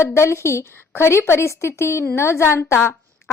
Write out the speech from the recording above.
बद्दलही खरी परिस्थिती न जाणता.